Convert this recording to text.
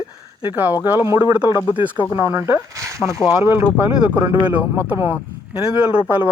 ఇక ఒకవేళ 3 విడతల డబ్బు తీసుకోకుండా ఉంటే మనకు 6,000 రూపాయలు, ఇది ఒక 2,000, మొత్తము 8,000 రూపాయల.